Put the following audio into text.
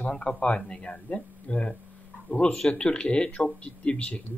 Kapı haline geldi. Rusya Türkiye'ye çok ciddi bir şekilde.